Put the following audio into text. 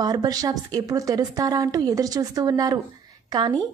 Barber shops ఎప్పుడు తెరుస్తారా అంటూ ఎదురు చూస్తూ ఉన్నారు. కానీ